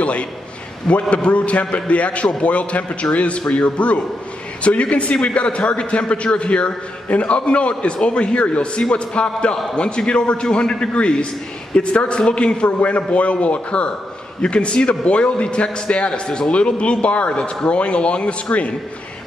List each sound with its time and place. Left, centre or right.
0.0 s a man's voice: left
12.6 s a man's voice: left